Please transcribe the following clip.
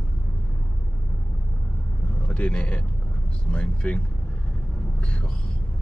I didn't hit it. That's the main thing. God.